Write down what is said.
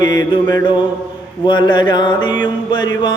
ഏതുമെടോ വല്ല ജാതിയും.